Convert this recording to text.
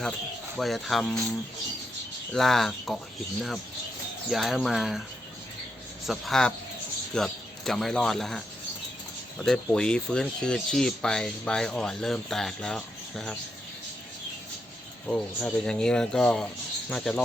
ครับว่าจะทำ ล่าเกาะหินนะครับ ย้ายมา สภาพเกือบจะไม่รอดแล้วฮะ เราได้ปุ๋ยฟื้นคืนชีพไปใบอ่อนเริ่มแตกแล้วนะครับ โอ้ถ้าเป็นอย่างนี้มันก็น่าจะรอด